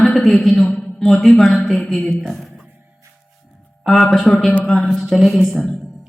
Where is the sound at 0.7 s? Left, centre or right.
Centre.